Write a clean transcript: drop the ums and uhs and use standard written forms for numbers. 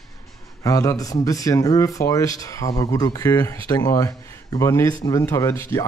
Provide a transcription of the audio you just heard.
Ja, das ist ein bisschen ölfeucht, aber gut, okay. Ich denke mal, über nächsten Winter werde ich die